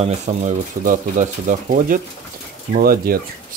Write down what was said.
Со мной вот сюда, туда-сюда ходит. Молодец.